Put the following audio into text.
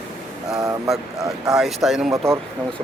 Mag-aayos tayo ng motor ng.